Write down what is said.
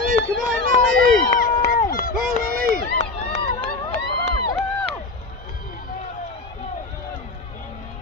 Come on, Lily! Go, Lily!